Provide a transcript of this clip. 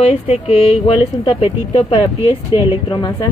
Este que igual es un tapetito para pies de electromasaje.